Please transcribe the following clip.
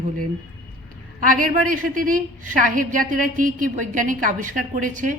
হলেন। আগেরবার এসে তিনি সাহেব জাতিরা কি কি বৈজ্ঞানিক আবিষ্কার করেছে।